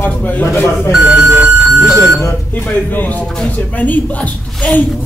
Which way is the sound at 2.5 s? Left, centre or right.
Left.